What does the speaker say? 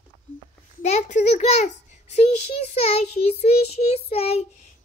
Back to the grass. Swishy, swishy, swishy, swish.